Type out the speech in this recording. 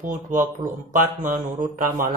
2024 menurut ramalan.